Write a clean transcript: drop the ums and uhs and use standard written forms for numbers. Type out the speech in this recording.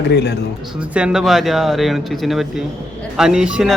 ആഗ്രഹമില്ലായിരുന്നു. സുധിച്ചേട്ടന്റെ ഭാര്യ രേണു ചേച്ചിനെ പറ്റി അനീഷിന്.